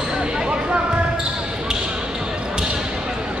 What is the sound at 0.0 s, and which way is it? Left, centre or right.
Basketball bounce, centre.